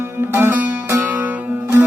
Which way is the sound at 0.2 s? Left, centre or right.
Right.